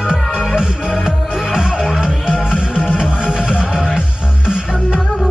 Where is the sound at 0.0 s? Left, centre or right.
Right.